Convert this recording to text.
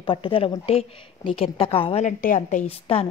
పట్టుదల ఉంటే నీకెంత కావాలంటే అంత ఇస్తాను.